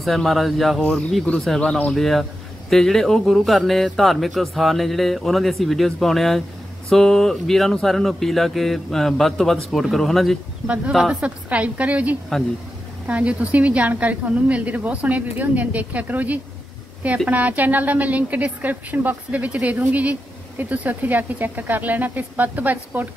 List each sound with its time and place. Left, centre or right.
0.0 s speech: centre
10.9 s a woman's voice: centre